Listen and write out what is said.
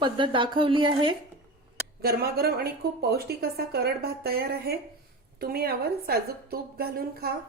पद्धत दाखवली आहे. गरमागरम आणि खूप पौष्टिक असा करड भात तयार आहे. तुम्ही यावर साजूक तूप घालून खा.